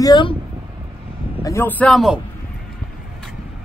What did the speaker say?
Liam, and yo Samo.